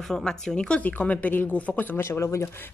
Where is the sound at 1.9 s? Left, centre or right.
Left.